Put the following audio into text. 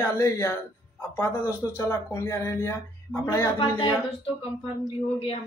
ले गया। अब पता दोस्तों चला कौन लिया नहीं लिया, अपना ही आदमी लिया। दोस्तों कंफर्म भी हो गया।